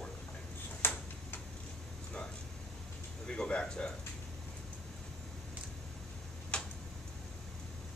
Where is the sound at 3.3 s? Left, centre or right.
Centre.